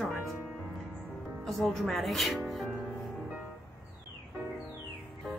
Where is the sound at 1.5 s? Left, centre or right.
Centre.